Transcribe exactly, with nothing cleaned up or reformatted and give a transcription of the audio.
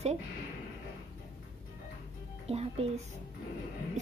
से यहाँ पे इस।